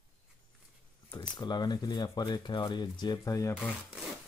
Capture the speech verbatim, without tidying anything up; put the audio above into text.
तो इसको लगाने के लिए यहाँ पर एक है और ये जेब है यहाँ पर।